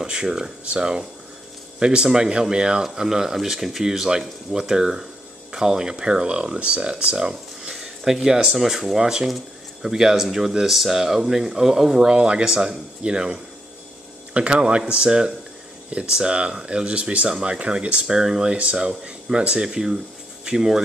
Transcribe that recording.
Sure. So maybe somebody can help me out. I'm just confused like what they're calling a parallel in this set. So thank you guys so much for watching. Hope you guys enjoyed this opening. Overall, I guess I kind of like the set. It'll just be something I kind of get sparingly, so you might see a few more.